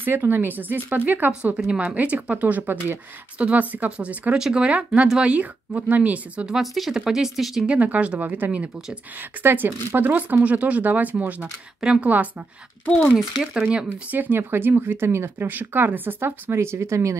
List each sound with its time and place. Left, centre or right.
0.0 s speech: right
5.0 s speech: centre
5.3 s speech: right
6.4 s speech: centre
7.6 s speech: right
9.4 s speech: right; by 12.1 s centre
12.8 s speech: left
13.4 s speech: centre
13.8 s speech: right